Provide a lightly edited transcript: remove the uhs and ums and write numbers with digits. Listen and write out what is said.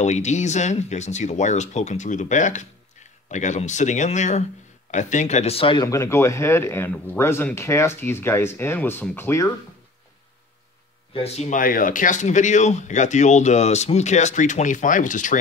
LEDs in. You guys can see the wires poking through the back. I got them sitting in there. I think I decided I'm going to go ahead and resin cast these guys in with some clear. You guys see my casting video? I got the old Smoothcast 325, which is